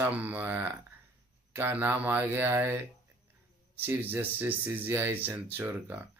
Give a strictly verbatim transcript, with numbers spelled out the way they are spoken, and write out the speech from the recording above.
का नाम आ गया है chief justice C J I Chandrachud का।